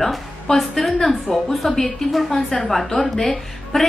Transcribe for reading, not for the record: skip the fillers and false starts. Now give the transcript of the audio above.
Păstrând în focus obiectivul conservator de